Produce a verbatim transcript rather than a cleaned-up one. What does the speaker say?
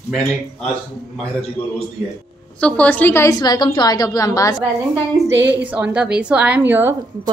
मैंने आज माहिरा जी को रोज दिया है। So firstly guys, welcome to I W Ambas. Valentine's Day is on the way, so I am here.